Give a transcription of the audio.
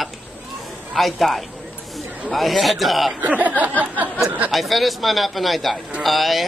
I died. I finished my map and I died. I